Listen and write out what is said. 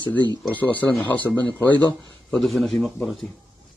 الأسدي ورسول الله صلى الله عليه وسلم يحاصر بني قريظة فدفن في مقبرته.